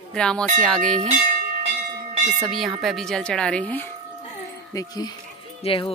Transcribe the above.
ग्रामवासी आ गए हैं, तो सभी यहाँ पे अभी जल चढ़ा रहे हैं। देखिए, जय हो।